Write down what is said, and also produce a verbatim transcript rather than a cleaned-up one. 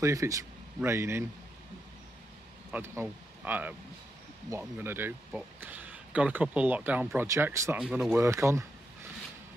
If it's raining, I don't know uh, what I'm gonna do, but I've got a couple of lockdown projects that I'm gonna work on.